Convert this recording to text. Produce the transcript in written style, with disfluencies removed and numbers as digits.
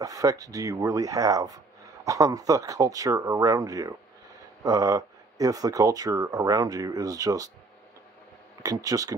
Effect do you really have on the culture around you? If the culture around you is just